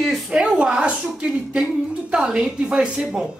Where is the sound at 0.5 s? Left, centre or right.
Centre.